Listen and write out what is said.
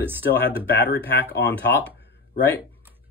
It still had the battery pack on top, right?